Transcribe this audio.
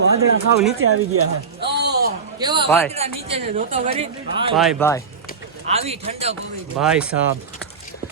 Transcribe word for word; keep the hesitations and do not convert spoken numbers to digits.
વાદળા ખાવ નીચે આવી ગયા છે. ભાઈ. કેવા વાદળા નીચે છે, જોતો ખરી. ભાઈ ભાઈ. આવી ઠંડક હોવી. ભાઈ સાહેબ.